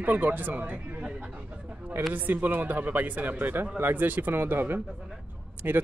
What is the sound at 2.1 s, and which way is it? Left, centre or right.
Speech, right.